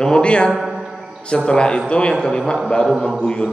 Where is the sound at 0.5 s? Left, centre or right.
Centre.